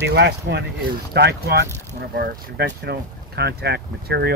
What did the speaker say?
The last one is Diquat, one of our conventional contact materials.